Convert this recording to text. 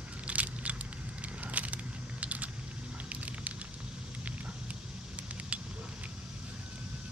(no speech)